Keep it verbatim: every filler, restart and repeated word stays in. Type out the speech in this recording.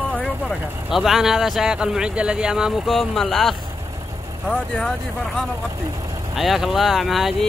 الله وبركاته. طبعا هذا سائق المعدة الذي أمامكم الأخ هادي هادي فرحان العبدي. حياك الله يا عم هادي.